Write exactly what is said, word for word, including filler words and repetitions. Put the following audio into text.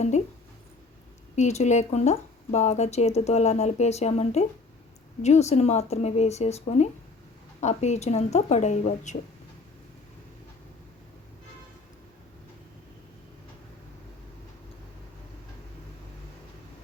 అండి. పీచు లేకుండా బాగా చేతితో అలా నలిపేసామంటే జ్యూస్ని మాత్రమే వేసేసుకొని ఆ పీచునంతా పడేయవచ్చు.